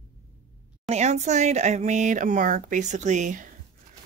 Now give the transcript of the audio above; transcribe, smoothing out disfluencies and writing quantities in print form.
On the outside, I've made a mark basically.